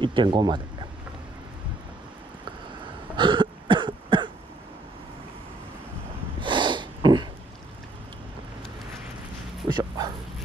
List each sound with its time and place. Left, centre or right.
0.0 s speech: right
3.2 s cough: right
6.4 s snort: centre
9.7 s bow-wow: centre